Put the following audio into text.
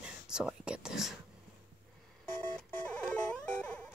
So I get this.